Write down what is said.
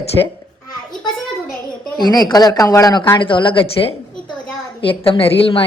જ છે. હા, ઈ પછી નથી ઉડાડી પેલા. ઈ નહીં, કલર કામ વાળાનો કાંડ તો અલગ જ છે. ઈ તો જવા દે. એક તમને રીલમાં.